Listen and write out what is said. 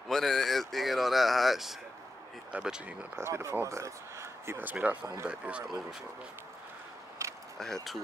Winning is eating on that hot. I bet you he ain't gonna pass me the phone back. He passed me that phone back. It's over for. I had two.